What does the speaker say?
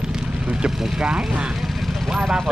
Tôi chụp một cái à.